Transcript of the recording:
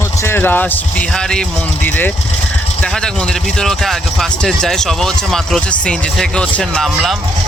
হচ্ছে রাসবিহারী মন্দিরে। দেখা যাক মন্দিরের ভিতরে ওকে আগে ফার্স্টে যাই। সবাই হচ্ছে মাত্র হচ্ছে সিএনজি থেকে হচ্ছে নামলাম।